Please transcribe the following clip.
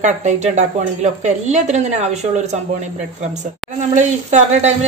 Cutlet ഉണ്ടാക്കുവാണെങ്കിലും ഒക്കെ എല്ലാത്തിനും തന്നെ ആവശ്യമുള്ള ഒരു സംഭവമാണ് ഈ ബ്രെഡ് ക്രംസ്. കാരണം നമ്മൾ ഇഫ്താറിന്റെ ടൈമിൽ